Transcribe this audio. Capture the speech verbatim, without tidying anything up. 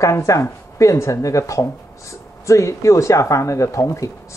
肝脏变成那个铜，最右下方那个铜体。